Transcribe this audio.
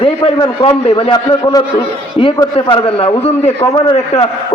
যেই পরিমাণ কমবে, মানে আপনার কোনো ইয়ে করতে পারবেন না, ওজন দিয়ে কমানোর একটা।